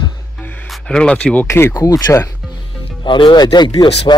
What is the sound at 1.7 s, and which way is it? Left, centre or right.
Speech, left.